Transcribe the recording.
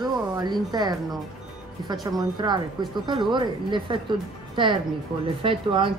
All'interno che facciamo entrare questo calore, l'effetto termico, l'effetto anche